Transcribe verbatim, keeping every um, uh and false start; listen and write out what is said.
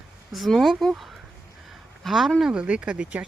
Знову гарна велика дитяча.